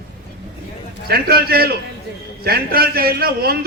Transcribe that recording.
Central ಜೈಲ್ನ ಒಂದು.